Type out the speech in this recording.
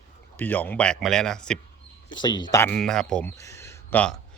พี่หยองแบกมาแล้วนะ14 ตันนะครับผม ก็